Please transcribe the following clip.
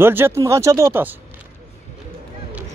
07ни канча деп атасыз?